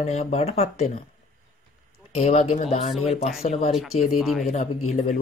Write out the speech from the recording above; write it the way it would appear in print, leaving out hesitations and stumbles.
බවට පත් වෙනවා. ඒ වගේම දානියෙල් පස්වන පරිච්ඡේදයේදී මෙතන අපි ගිහිල්ලා.